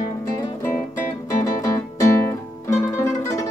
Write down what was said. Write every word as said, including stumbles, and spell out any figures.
(no speech)